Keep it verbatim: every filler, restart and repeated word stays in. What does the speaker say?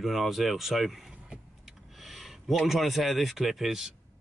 When I was ill. So what I'm trying to say in this clip is,